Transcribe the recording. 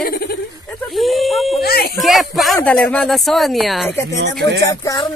¡Qué panda la hermana Sonia! Es que tiene mucha carne.